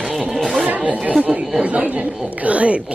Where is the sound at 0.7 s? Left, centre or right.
Right.